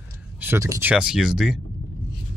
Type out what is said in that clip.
Все-таки час езды.